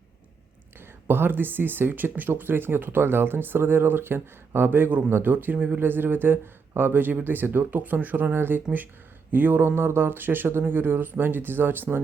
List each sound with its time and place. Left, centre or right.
1.0 s speech: right